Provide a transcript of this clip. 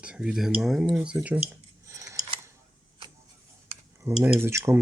Відгинаємо язичок. Головне, язичком.